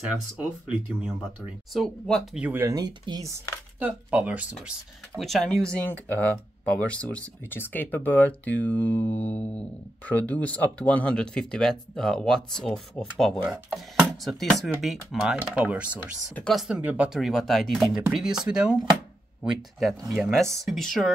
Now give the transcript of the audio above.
Cells of lithium-ion battery. So what you will need is the power source, which I'm using a power source which is capable to produce up to 150 watts of power. So this will be my power source. The custom built battery what I did in the previous video with that BMS. To be sure.